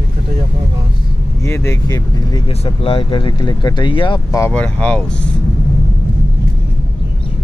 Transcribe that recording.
Kataiya power house. ये देखिए बिजली के सप्लाई करने के लिए कटैया पावर हाउस।